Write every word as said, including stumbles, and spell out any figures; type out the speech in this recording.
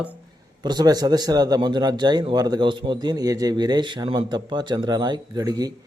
ಪುರಸಭೆ ಸದಸ್ಯರಾದ ಮಂಜುನಾಥ್ ಜೈನ್, ವಾರದ ಗೌಸ್ಮುದ್ದೀನ್, ಎಜೆ ವೀರೇಶ್, ಹನುಮಂತಪ್ಪ, ಚಂದ್ರನಾಯ್ಕ್, ಗಡಿಗಿ.